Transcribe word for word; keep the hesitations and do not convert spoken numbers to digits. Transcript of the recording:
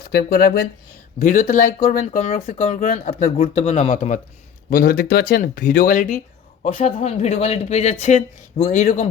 Subscribe করে রাখবেন, ভিডিওতে লাইক করবেন, কমেন্ট বক্সে কমেন্ট করবেন আপনার গুরুত্বপূর্ণ মতামত। বন্ধুরা, দেখতে পাচ্ছেন ভিডিও কোয়ালিটি, অসাধারণ ভিডিও কোয়ালিটি পেয়ে যাচ্ছেন এবং এইরকম।